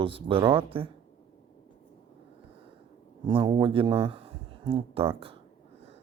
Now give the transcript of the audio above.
Збирати на Одіна. Ну так.